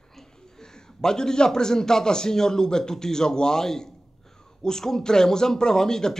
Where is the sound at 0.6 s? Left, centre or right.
Left.